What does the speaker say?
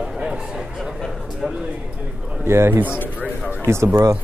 Yeah, he's the bro.